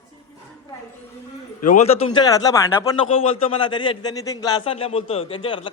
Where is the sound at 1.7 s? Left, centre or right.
Centre.